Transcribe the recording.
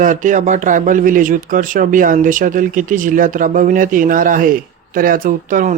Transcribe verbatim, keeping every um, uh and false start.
धरती आबा tribal village उत्कर्ष अभियान देशातील किती जिल्ह्यात राबविण्यात येणार आहे? तर याचं उत्तर होणार.